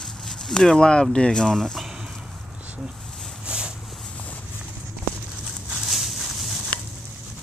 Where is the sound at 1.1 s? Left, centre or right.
Centre.